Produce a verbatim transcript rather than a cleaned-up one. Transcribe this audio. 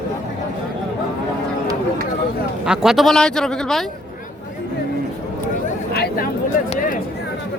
আর কত বলা হয়েছে রফিকুল ভাই? দাম বলেছে।